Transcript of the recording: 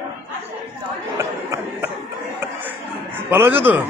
ভালো আছে তো?